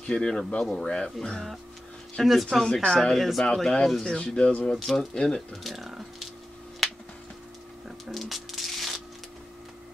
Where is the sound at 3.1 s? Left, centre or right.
Centre.